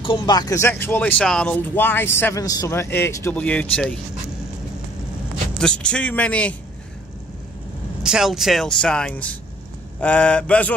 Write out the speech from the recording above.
Come back as ex-Wallace Arnold Y7 Summer HWT. There's too many telltale signs. But as I